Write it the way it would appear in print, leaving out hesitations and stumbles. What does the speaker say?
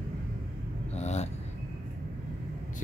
Đấy.